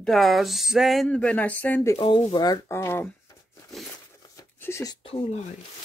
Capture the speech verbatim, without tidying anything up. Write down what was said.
Uh, then when I send it over, uh, this is too light.